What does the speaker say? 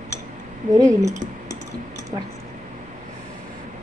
വരും ഇതിൽ.